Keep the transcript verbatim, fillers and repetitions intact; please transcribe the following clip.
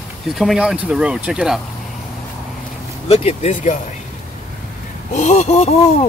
He's coming out into the road. Check it out. Look at this guy. Oh!